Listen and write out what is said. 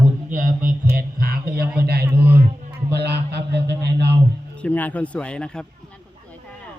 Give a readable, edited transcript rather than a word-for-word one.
หุ่นเนี่ยไม่แขนขาก็ยังไม่ได้เลยมาลากรรมอะไรกันไหนเรา ทีมงานคนสวยนะครับ งานคนสวยค่ะ